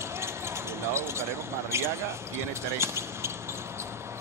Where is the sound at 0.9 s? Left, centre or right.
Right.